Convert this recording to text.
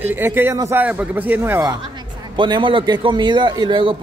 Es que ella no sabe porque pues sí es nueva. Ajá, exacto. Ponemos lo que es comida y luego.